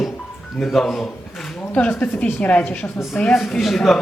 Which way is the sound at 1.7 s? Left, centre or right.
Left.